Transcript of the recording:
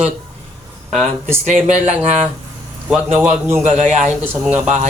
Disclaimer lang ha, huwag na huwag niyong gagayahin to sa mga bahay.